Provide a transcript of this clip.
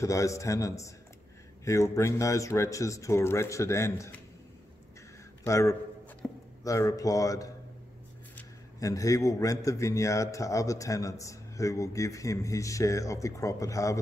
To those tenants? He will bring those wretches to a wretched end. They replied, And he will rent the vineyard to other tenants who will give him his share of the crop at harvest.